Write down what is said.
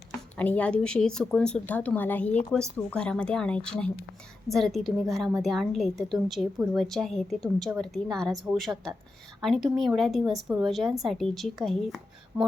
आणि या दिवशी चुकूनसुद्धा तुम्हाला ही एक वस्तू घरामध्ये आणायची नाही. जर ती तुम्ही घरामध्ये आणले तर तुमचे पूर्वज जे आहे ते तुमच्यावरती नाराज होऊ शकतात आणि तुम्ही एवढ्या दिवस पूर्वजांसाठी जी काही.